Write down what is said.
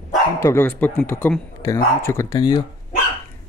.blogspot.com, tenemos mucho contenido.